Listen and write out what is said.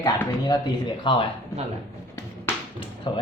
กาดไปนี้แล้วตี11เข้านะ นั่นแหละ โถ